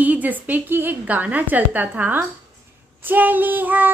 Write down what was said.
जिसपे कि एक गाना चलता था, चली।